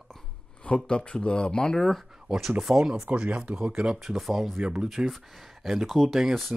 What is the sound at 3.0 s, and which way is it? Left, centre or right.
Speech, right.